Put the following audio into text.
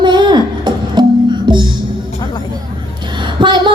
แม่ ไผมา